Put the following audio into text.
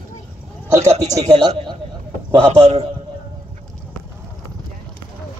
हल्का पीछे खेला वहां पर।